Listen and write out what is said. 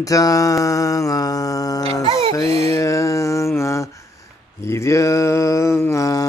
장아, 서영아, 이령아.